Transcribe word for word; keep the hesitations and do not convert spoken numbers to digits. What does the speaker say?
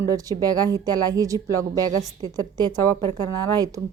Bag आहे, त्यालाही Ziploc bag असते, तर त्याचा वापर करणार आहे. तुम.